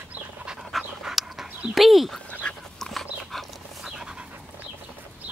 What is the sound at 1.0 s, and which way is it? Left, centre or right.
Dog, centre.